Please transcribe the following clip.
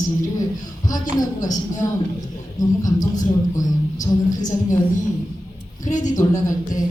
확인하고 가시면 너무 감동스러울 거예요. 저는 그 장면이 크레딧 올라갈 때.